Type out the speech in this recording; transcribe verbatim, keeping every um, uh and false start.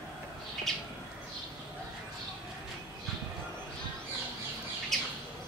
(no speech)